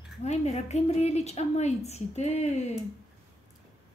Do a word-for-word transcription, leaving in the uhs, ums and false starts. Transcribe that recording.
ვაიმე, რა გემრიელი ჭამა იცი, დე?